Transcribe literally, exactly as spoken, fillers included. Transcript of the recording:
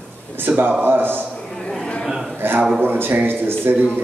It's about us and how we're going to change the city.